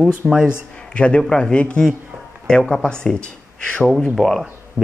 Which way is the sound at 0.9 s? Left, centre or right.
Centre.